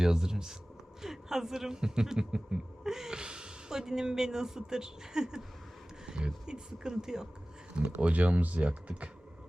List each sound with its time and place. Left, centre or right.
0.0 s speech: right
3.2 s speech: right
7.9 s speech: right